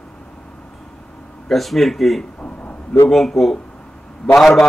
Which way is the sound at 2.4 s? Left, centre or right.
Left.